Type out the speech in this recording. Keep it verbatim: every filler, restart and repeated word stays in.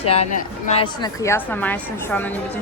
Yani Mersin'e kıyasla Mersin şu an hani bütün